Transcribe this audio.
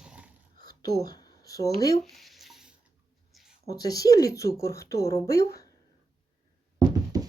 Хто солив? Оце сіль і цукор, хто робив.